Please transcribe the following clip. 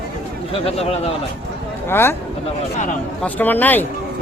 হ্যাঁ, কাস্টমার নাই।